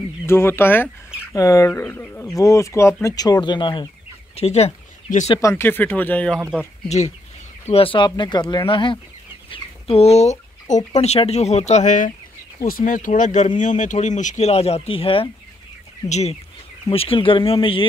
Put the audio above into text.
जो होता है वो उसको आपने छोड़ देना है, ठीक है, जिससे पंखे फिट हो जाए यहाँ पर जी। तो ऐसा आपने कर लेना है। तो ओपन शेड जो होता है उसमें थोड़ा गर्मियों में थोड़ी मुश्किल आ जाती है जी। मुश्किल गर्मियों में ये।